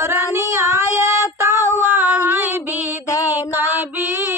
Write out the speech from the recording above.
रनिया ये तवाई विधि।